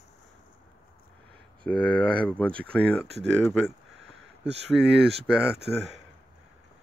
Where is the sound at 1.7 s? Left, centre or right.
Centre.